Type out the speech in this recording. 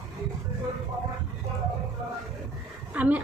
আমি।